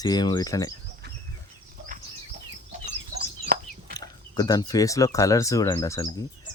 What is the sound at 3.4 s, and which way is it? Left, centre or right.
Chicken, right.